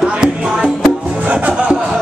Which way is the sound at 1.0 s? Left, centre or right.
Right.